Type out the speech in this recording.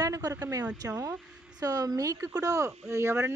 దాని కొరకు మేము వచ్చాము. సో మీకు కూడా ఎవరైనా.